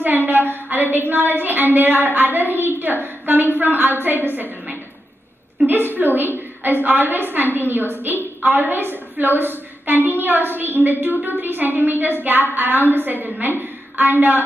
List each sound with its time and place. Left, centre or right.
0.0 s a sound: right
2.8 s a woman's voice: right
5.7 s a woman's voice: right